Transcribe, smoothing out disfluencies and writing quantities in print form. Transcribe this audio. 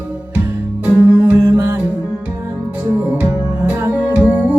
눈물 많은 남쪽 파란.